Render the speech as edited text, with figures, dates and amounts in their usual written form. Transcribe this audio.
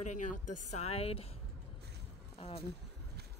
Out the side.